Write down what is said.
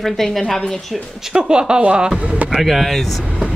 Different thing than having a chihuahua. Hi guys.